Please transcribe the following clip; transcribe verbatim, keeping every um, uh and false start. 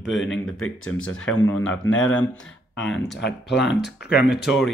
Burning the victims at Chełmno nad Nerem and had planned crematoria.